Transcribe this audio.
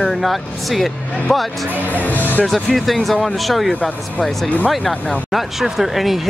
Or not see it, but there's a few things I wanted to show you about this place that you might not know. Not sure if there are any